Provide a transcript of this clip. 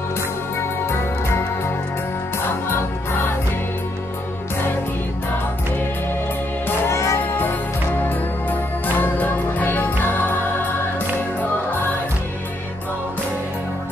(no speech)